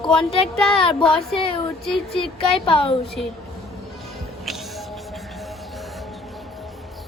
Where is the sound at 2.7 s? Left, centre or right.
Centre.